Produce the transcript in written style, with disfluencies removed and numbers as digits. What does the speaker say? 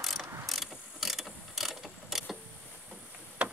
(no speech)